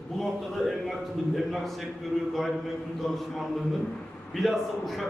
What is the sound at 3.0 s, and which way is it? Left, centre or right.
Speech, centre.